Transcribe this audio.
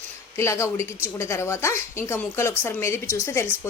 ఇలాగా ఉడికించుకున్న తర్వాత ఇంకా ముక్కలు ఒకసారి మెదిపి చూస్తే తెలిసిపోతుంది.